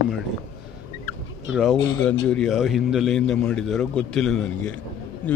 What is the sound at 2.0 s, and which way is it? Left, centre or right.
A man's voice, centre.